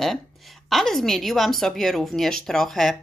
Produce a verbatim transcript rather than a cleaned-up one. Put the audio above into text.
Ale zmieliłam sobie również trochę.